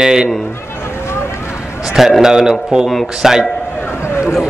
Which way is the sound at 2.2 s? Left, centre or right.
Centre.